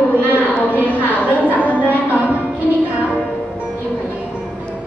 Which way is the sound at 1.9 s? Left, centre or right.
Right.